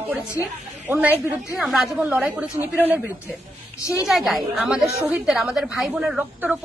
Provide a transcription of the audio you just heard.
করেছি অন্যায়ের বিরুদ্ধে, আমরা আজীবন লড়াই করেছি নিপীড়নের বিরুদ্ধে। সেই জায়গায় আমাদের শহীদদের, আমাদের ভাই বোনের রক্তের উপর।